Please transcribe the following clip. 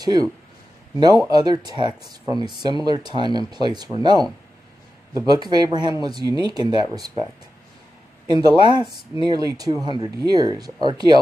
No other texts from a similar time and place were known. The Book of Abraham was unique in that respect. In the last nearly 200 years,